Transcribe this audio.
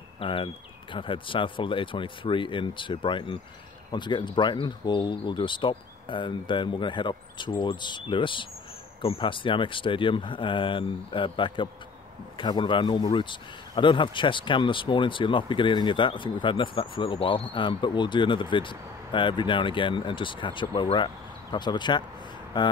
And kind of head south, follow the A23 into Brighton. Once we get into Brighton, we'll do a stop, and then we're going to head up towards Lewes, going past the Amex Stadium and back up kind of one of our normal routes. I don't have chest cam this morning, so you'll not be getting any of that. I think we've had enough of that for a little while, but we'll do another vid every now and again and just catch up where we're at, perhaps have a chat.